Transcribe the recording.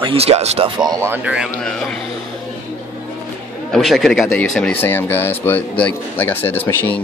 He's got stuff all under him though. I wish I could have got that Yosemite Sam, guys, but like I said, this machine